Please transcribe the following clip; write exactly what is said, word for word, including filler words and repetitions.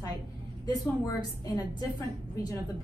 This one works in a different region of the